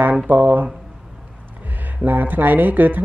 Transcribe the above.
នពរណាថ្ងៃនេះគឺ។